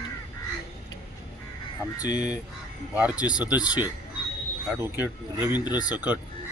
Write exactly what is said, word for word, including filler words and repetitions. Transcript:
आमचे बारचे सदस्य ॲडव्होकेट रवींद्र सकट.